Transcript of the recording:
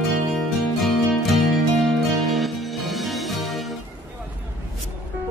(no speech)